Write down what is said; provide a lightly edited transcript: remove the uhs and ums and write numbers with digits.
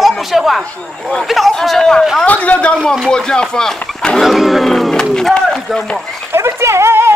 Coucher quoi? Vite, on coucher quoi? Faut qu'il ait dans moi, maudit enfant. Moi. Et puis tiens,